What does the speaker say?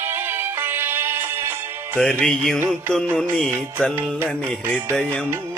తరియింతును నీ చల్లని హృదయం.